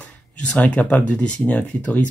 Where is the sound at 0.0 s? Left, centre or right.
Left.